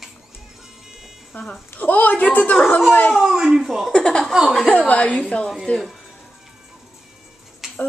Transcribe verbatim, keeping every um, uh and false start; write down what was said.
Uh-huh. Oh, I drifted the wrong way. Oh, and you fall. Oh, and wow, you fell off too.